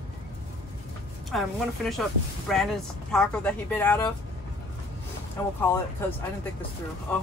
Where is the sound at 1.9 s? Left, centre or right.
Centre.